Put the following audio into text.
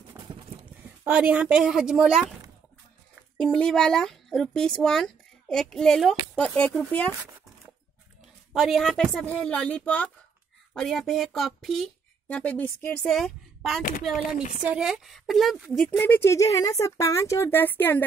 और यहाँ पे है हजमोला इमली वाला ₹1, एक ले लो तो 1 रुपया। और यहाँ पे सब है लॉलीपॉप, और यहाँ पे है कॉफ़ी, यहाँ पे बिस्किट्स है, 5 रुपया वाला मिक्सचर है। मतलब जितने भी चीज़ें हैं ना सब 5 और 10 के अंदर।